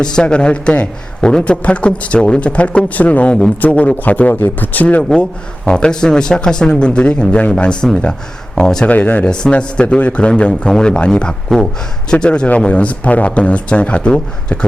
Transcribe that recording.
시작을 할 때 오른쪽 팔꿈치죠. 오른쪽 팔꿈치를 너무 몸쪽으로 과도하게 붙이려고 백스윙을 시작하시는 분들이 굉장히 많습니다. 제가 예전에 레슨했을 때도 그런 경우를 많이 봤고, 실제로 제가 뭐 연습하러 가끔 연습장에 가도